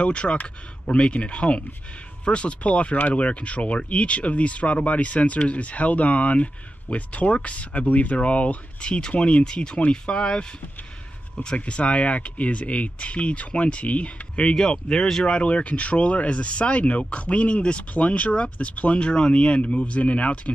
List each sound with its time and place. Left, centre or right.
0.0 s speech: left
9.4 s speech: left
11.4 s speech: left